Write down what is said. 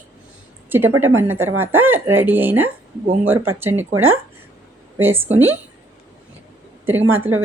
చిటపటమన్న తర్వాత రెడీ అయిన గోంగూర పచ్చడిని కూడా వేసుకుని తిరగమాతలో.